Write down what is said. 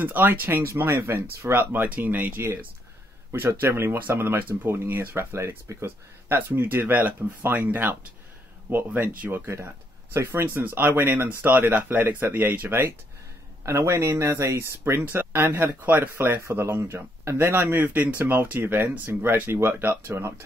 Since I changed my events throughout my teenage years, which are generally some of the most important years for athletics, because that's when you develop and find out what events you are good at. So for instance, I went in and started athletics at the age of 8, and I went in as a sprinter and had quite a flair for the long jump. And then I moved into multi-events and gradually worked up to an